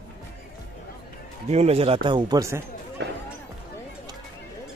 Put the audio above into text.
View नजर आता है ऊपर से।